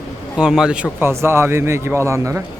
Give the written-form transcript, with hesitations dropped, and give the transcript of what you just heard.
Normalde çok fazla AVM gibi alanlara.